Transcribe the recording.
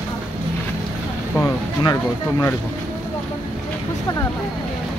போ முன்னாடி போ, இப்போ முன்னாடி போ. புஷ் பண்ணாத.